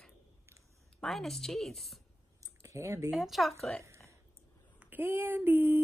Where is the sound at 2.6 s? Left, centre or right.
Right.